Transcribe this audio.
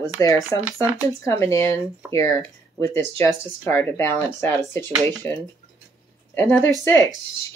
Was there. Something's coming in here with this Justice card to balance out a situation. Another six.